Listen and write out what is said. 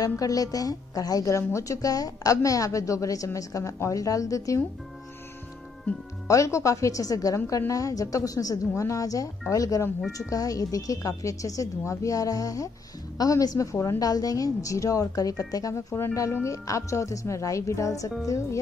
गरम कर लेते हैं। कढ़ाई गरम हो चुका है। अब मैं यहाँ पे 2 बड़े चम्मच का मैं ऑयल डाल देती हूँ। ऑयल को काफ़ी अच्छे से गर्म करना है जब तक उसमें से धुआं ना आ जाए। ऑयल गर्म हो चुका है, ये देखिए काफ़ी अच्छे से धुआं भी आ रहा है। अब हम इसमें फ़ोरन डाल देंगे। जीरा और करी पत्ते का मैं फ़ोरन डालूंगी। आप चाहो तो इसमें राई भी डाल सकते हो। या।